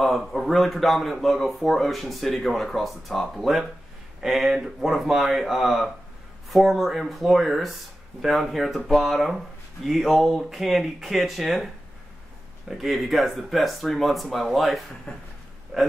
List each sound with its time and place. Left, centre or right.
0.0 s speech: centre
15.1 s a sound: left
15.7 s speech: centre